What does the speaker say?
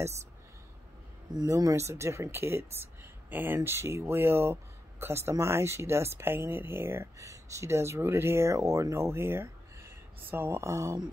Numerous of different kits, and she will customize. She does painted hair, she does rooted hair or no hair. So